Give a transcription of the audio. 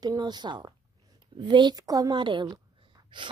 Espinossauro, verde com amarelo.